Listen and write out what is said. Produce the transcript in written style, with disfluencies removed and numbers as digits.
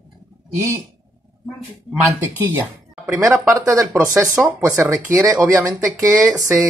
y mantequilla. La primera parte del proceso, pues se requiere obviamente que se